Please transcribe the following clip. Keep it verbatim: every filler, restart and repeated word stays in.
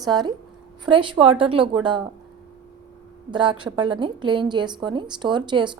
ఒకసారి ఫ్రెష్ వాటర్లో కూడా ద్రాక్ష పళ్ళని క్లీన్ చేసుకొని స్టోర్ చేసుకో.